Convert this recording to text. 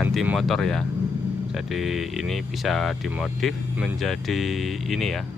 Ganti motor ya. Jadi ini bisa dimodif menjadi ini ya.